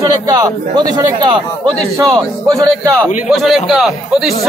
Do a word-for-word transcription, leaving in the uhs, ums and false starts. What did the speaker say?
টাকা, পঁচিশশো টাকা, পঁচিশশো, পঁচিশশো টাকা, পঁচিশশো টাকা, পঁচিশশো।